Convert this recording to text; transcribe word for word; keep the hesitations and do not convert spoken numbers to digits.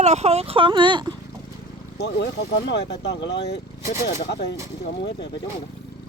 Là hơi khó á. Ôi ôi khó khó nóiไปตอนก็ลอยเป๊ะๆจะครับไปจะมุ้ยไปไปจ้องหมด。